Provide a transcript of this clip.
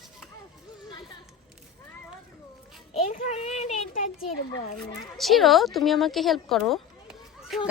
এখানে এটা চিরবো আমি। ছিড়ো, তুমি আমাকে হেল্প করো।